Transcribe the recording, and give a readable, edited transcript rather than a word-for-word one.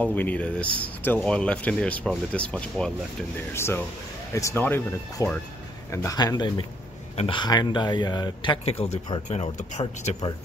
All we needed is still oil left in there. There's probably this much oil left in there. So it's not even a quart. And the Hyundai technical department, or the parts department,